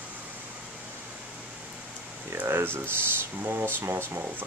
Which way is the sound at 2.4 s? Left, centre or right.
Right.